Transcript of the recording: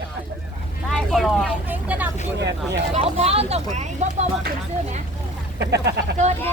ได้ขอรอ จะดับ เอาบ่ต้องบ่ขึ้นซื้อไหม เกิดเห